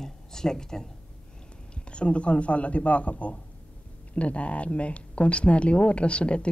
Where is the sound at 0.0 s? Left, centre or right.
Centre.